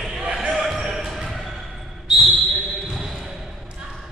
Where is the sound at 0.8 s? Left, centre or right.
Right.